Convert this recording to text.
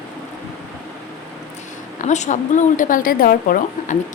আমার সবগুলো উল্টে পাল্টে দেওয়ার পরও আমি